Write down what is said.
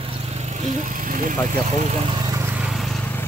Ib qhov chaw qub xwb.